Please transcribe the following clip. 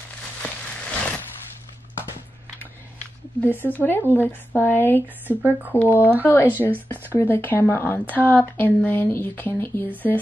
This is what it looks like. Super cool. So it's just screw the camera on top and then you can use this.